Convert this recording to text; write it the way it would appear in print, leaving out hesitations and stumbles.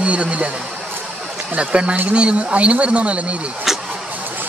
നീരൊന്നുമില്ലല്ലേ? അല്ല, പെണ്ണാനിക്ക് നീര് അതിനും വരുന്നോണല്ലേ നീര്.